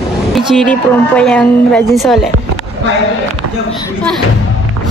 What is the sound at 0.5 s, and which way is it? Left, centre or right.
A woman's voice, centre.